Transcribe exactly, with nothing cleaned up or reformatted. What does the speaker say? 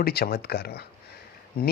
ನೋಡಿ ಚಮತ್ಕಾರ.